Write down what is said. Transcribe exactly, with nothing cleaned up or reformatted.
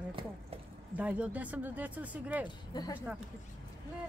Daj da odnesem da deca da se greju. Šta? Ne.